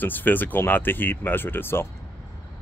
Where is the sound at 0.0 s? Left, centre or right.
Left.